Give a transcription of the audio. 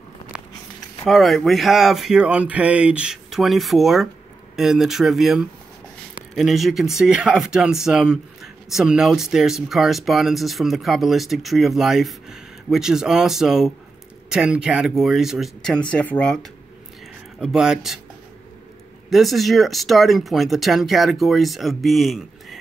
All right, we have here on page 24 in the Trivium, and as you can see, I've done some notes there, some correspondences from the Qabalistic Tree of Life, which is also 10 categories or 10 Sephirot. But this is your starting point, the 10 categories of being.